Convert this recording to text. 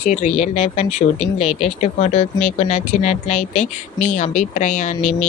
Real life and shooting latest photos మీకు నచ్చినట్లయితే మీ అభిప్రాయాన్ని మీ.